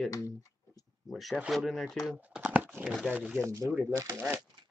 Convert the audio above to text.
Getting with Sheffield in there too. Yeah, the guys are getting booted left and right.